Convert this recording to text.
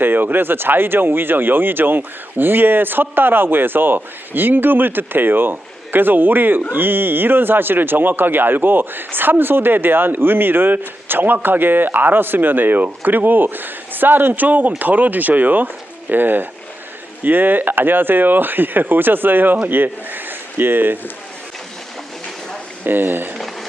그래서 좌의정, 우의정, 영의정, 우에 섰다라고 해서 임금을 뜻해요. 그래서 우리 이런 사실을 정확하게 알고 삼소대에 대한 의미를 정확하게 알았으면 해요. 그리고 쌀은 조금 덜어주셔요. 예. 예, 안녕하세요. 예, 오셨어요. 예. 예. 예.